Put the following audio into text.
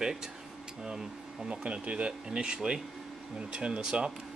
Effect. I'm not going to do that initially. I'm going to turn this up.